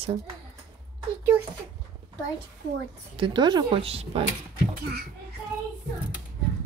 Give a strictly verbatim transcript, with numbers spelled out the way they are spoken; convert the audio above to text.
Спать хочет. Ты тоже хочешь спать? Да.